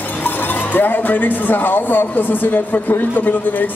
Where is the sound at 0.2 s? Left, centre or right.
Left.